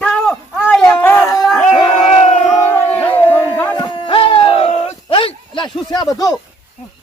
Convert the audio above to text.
આવો આ એક. એ, અલ્યા, શું છે આ બધું?